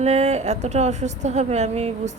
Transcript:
এতটা অসুস্থ হবে আমি বুঝতে।